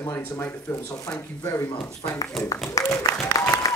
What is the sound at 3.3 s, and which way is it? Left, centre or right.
Applause, left.